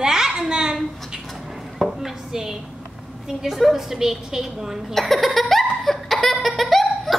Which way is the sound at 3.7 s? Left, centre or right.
Centre.